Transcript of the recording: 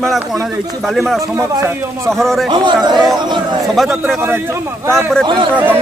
ବାଲିମେଳାକୁ ଅଣାଯାଇଛି। ବାଲିମେଳା ସହରରେ ତାଙ୍କର ଶୋଭାଯାତ୍ରା କରାଯାଇଛି। ତାପରେ ତାଙ୍କର।